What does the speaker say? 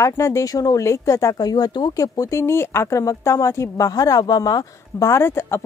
Partner દેશોનો ઉલ્લેખ કરતા કહ્યું હતું કે પુતિનની આક્રમકતામાંથી બહાર આવવામાં ભારત.